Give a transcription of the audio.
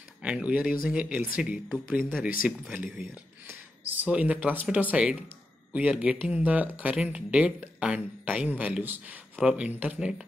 And we are using a LCD to print the received value here. So in the transmitter side, we are getting the current date and time values from internet.